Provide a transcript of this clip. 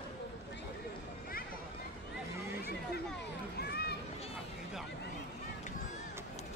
계속.